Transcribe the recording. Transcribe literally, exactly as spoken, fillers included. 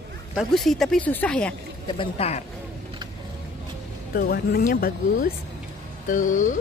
Bagus sih, tapi susah ya. Sebentar. Tuh warnanya bagus. Tuh.